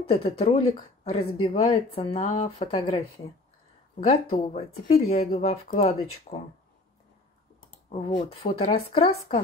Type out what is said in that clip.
Вот этот ролик разбивается на фотографии. Готово. Теперь я иду во вкладочку. Вот, фотораскраска.